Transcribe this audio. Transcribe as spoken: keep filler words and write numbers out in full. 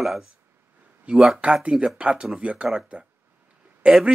You are cutting the pattern of your character. Every